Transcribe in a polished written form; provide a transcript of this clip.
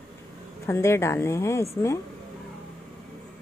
फंदे डालने हैं इसमें।